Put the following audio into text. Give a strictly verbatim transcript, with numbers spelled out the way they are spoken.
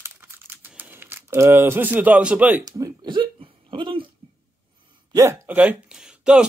Uh, so this is the Darkness Ablaze. Is it? Have I done? Yeah, okay. Darkness.